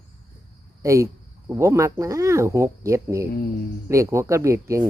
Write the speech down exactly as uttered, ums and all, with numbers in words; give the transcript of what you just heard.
ไอ้บ่มักนะหกเจ็ดนี่ อืม เลขหัวกระเบียดเพียง